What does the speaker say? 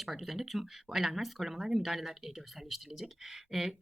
Dashboard üzerinde tüm bu alarmlar, skorlamalar ve müdahaleler görselleştirilecek.